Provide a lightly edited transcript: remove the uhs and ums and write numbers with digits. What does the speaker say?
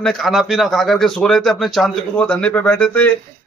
खाना पीना खा करके सो रहे थे, अपने शांतिपूर्वक धरने पे बैठे थे।